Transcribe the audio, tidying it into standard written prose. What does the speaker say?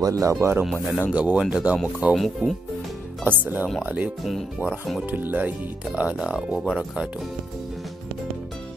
Labarinmu na nan gaba wanda za mu kawo muku. Assalamu alaikum wa rahmatullahi ta'ala wa barakatuhu.